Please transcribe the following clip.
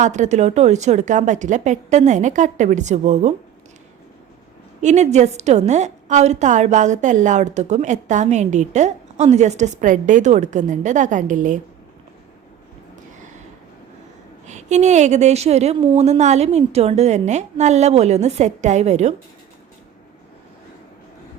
പാത്രത്തിലോട്ട് ഒഴിച്ചു കൊടുക്കാൻ പറ്റില്ല, പെട്ടെന്ന് തന്നെ കട്ട പിടിച്ചു പോകും. ഇനി ജസ്റ്റ് ഒന്ന് ആ ഒരു താഴ്ഭാഗത്ത് എല്ലായിടത്തേക്കും എത്താൻ വേണ്ടിയിട്ട് ഒന്ന് ജസ്റ്റ് സ്പ്രെഡ് ചെയ്ത് കൊടുക്കുന്നുണ്ട്. ഇതാ കണ്ടില്ലേ. ഇനി ഏകദേശം ഒരു 3-4 മിനിറ്റ് കൊണ്ട് തന്നെ നല്ലപോലെ ഒന്ന് സെറ്റായി വരും.